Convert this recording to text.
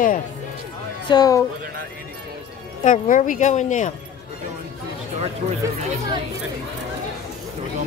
Yeah. So, where are we going now? We're going to Star Tours. So we're going.